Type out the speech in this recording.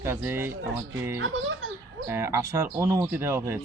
কাজে আমাকে আসার অনুমতি দেওয়া হয়েছে।